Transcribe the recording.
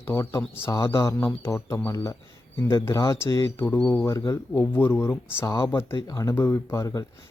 தோட்டம் சாதாரண தோட்டமல்ல. இந்த திராட்சையை தொடுபவர்கள் ஒவ்வொருவரும் சாபத்தை அனுபவிப்பார்கள்.